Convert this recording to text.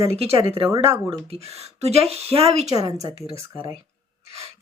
झाली की चारित्र्यावर डाग उडवती. तुझ्या ह्या विचारांचा तिरस्कार आहे.